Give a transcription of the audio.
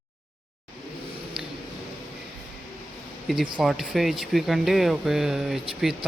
ఇది 45 HP కంటే ఒక HP.